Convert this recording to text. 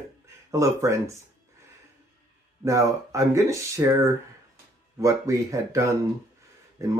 Hello, friends. Now, I'm going to share what we had done in